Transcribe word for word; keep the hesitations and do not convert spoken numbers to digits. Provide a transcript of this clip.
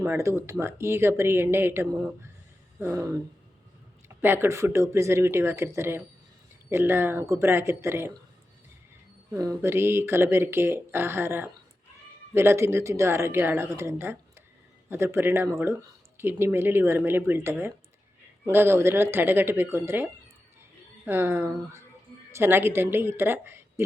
ಮಾಡೋದು ಉತ್ತಮ. ಈಗ ಬರೀ ಎಣ್ಣೆ item, packed food, preservative ಹಾಕಿರ್ತಾರೆ, ಎಲ್ಲ ಗೊಬ್ಬರ ಹಾಕಿರ್ತಾರೆ, ಬರೀ ಕಲಬೆರಕೆ ಆಹಾರ ಇವೆಲ್ಲ ತಿಂದು ತಿಂದು ಆರೋಗ್ಯ ಹಾಳಾಗೋದ್ರಿಂದ ಅದರ ಪರಿಣಾಮಗಳು ಕಿಡ್ನಿ ಮೇಲೆ, ಲಿವರ್ ಮೇಲೆ ಬೀಳ್ತವೆ. ಹಂಗಾಗಿ ಅದನ್ನು ತಡೆಗಟ್ಟಬೇಕು ಅಂದರೆ ಚೆನ್ನಾಗಿದ್ದಾಗಲೇ ಈ ಥರ.